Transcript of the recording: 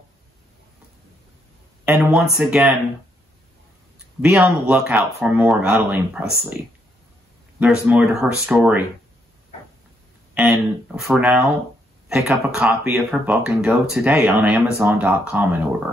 And once again, be on the lookout for more of Adeline Presley. There's more to her story. And for now, pick up a copy of her book and go today on Amazon.com and order.